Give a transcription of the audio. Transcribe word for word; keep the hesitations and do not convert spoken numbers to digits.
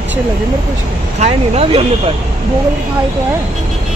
अच्छे लगे मेरे को इसके। खाए नहीं ना अभी हमने, पर बोगल के खाए तो है।